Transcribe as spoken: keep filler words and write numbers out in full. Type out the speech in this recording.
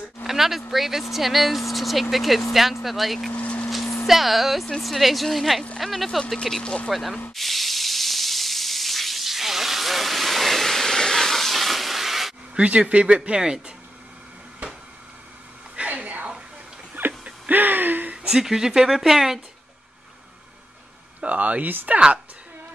I'm not as brave as Tim is to take the kids down to the lake. So, since today's really nice, I'm gonna fill up the kiddie pool for them. Oh, that's gross. Who's your favorite parent? Hey now. Zeke, who's your favorite parent? Oh, he stopped.